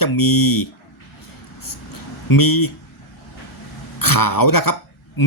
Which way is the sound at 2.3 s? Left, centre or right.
Left.